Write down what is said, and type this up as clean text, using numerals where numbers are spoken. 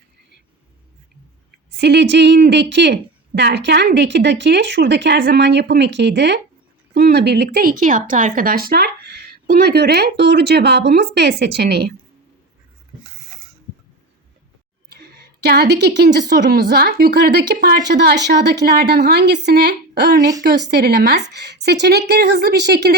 Sileceğindeki derken deki daki şuradaki her zaman yapım ekiydi. Bununla birlikte 2 yaptı arkadaşlar. Buna göre doğru cevabımız B seçeneği. Geldik ikinci sorumuza. Yukarıdaki parçada aşağıdakilerden hangisine örnek gösterilemez? Seçenekleri hızlı bir şekilde